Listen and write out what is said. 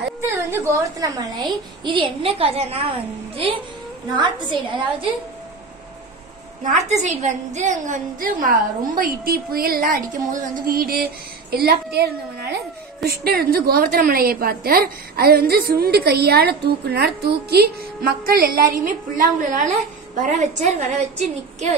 அடுத்தது வந்து கோவர்த்தன மலை. இது என்ன கதைனா வந்து நார்த் சைடு, அதாவது நார்த் சைடு வந்து அங்க வந்து ரொம்ப இடி புயல்லாம் அடிக்கும் போது வந்து வீடு எல்லாம் இருந்ததுனால கிருஷ்ணர் வந்து கோவர்த்தன மலையை பார்த்தார். அது வந்து சுண்டு கையால தூக்குனார். தூக்கி மக்கள் எல்லாரையுமே புல்லாங்குழலால வர வச்சார். வர வச்சு நிக்க.